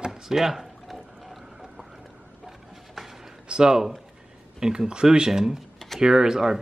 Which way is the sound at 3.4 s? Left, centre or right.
Centre.